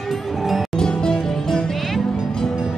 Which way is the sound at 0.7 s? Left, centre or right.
Centre.